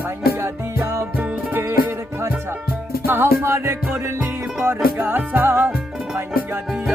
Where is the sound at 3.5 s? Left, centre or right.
Right.